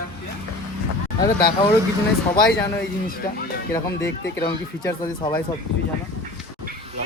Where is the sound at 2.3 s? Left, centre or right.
Left.